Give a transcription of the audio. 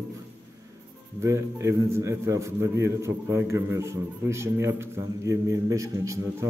Ve evinizin etrafında bir yere toprağa gömüyorsunuz. Bu işlemi yaptıktan 20-25 gün içinde